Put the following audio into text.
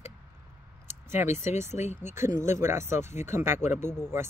Very seriously, we couldn't live with ourselves if you come back with a boo-boo or a